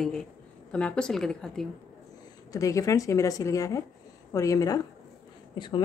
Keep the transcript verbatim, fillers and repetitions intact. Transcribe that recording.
तो मैं आपको सिल के दिखाती हूँ। तो देखिए फ्रेंड्स, ये मेरा सिल गया है और ये मेरा, इसको मैं।